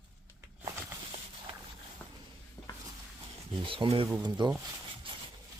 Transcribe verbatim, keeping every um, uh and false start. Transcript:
이 소매 부분도.